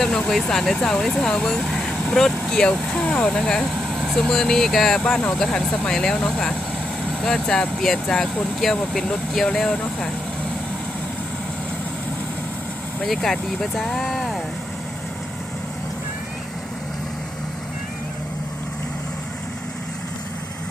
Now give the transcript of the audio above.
น้องคนอีสานนะเจ้าวันนี้จะพาเบิ่งรถเกี่ยวข้าวนะคะซุมื้อนี้ก็บ้านเราก็ทันสมัยแล้วเนาะค่ะ ก็จะเปลี่ยนจากคนเกี่ยวมาเป็นรถเกี่ยวแล้วเนาะค่ะ บรรยากาศดีป่ะจ้า